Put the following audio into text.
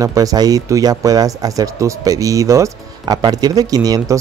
Pues ahí tú ya puedas hacer tus pedidos a partir de 500